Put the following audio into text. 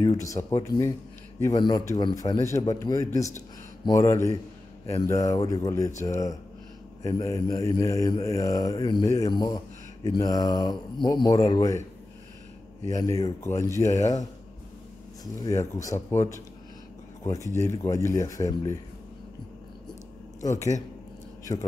You to support me, even not even financial, but at least morally and what do you call it, in a moral way, yani kwa njia ya kusupport kwa ajili ya family. Okay, shukran.